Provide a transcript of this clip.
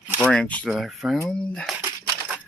Branch that I found.